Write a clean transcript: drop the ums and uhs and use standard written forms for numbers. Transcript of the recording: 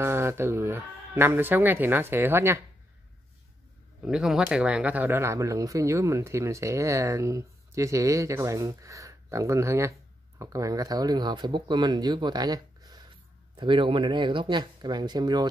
Từ 5 đến 6 ngày thì nó sẽ hết nha. Nếu không hết thì các bạn có thể để lại bình luận phía dưới mình thì mình sẽ chia sẻ cho các bạn tận tình hơn nha. Hoặc các bạn có thể liên hệ Facebook của mình dưới mô tả nha. Thì video của mình ở đây kết thúc nha. Các bạn xem video.